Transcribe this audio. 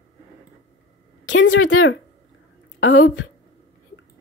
Ken's right there. I hope.